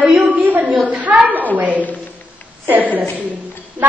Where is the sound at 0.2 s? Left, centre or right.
Right.